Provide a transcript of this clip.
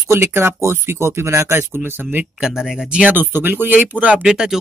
उसको लिखकर आपको उसकी कॉपी बनाकर स्कूल में सबमिट करना रहेगा। जी हाँ दोस्तों, बिल्कुल यही पूरा अपडेट था जो।